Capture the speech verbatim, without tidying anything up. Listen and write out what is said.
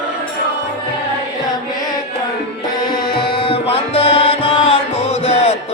கண்டு வந்த நாள் முதற்.